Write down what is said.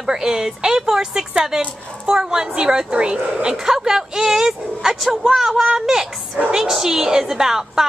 Number is 8467-4103, and Coco is a Chihuahua mix. We think she is about 5.